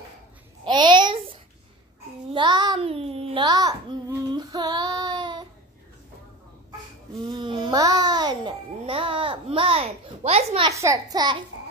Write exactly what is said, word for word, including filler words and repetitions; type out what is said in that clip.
Is num num mun mun. Where's my shirt tie?